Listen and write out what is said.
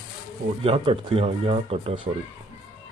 और यहाँ कट थी, हाँ यहाँ कट है, सॉरी।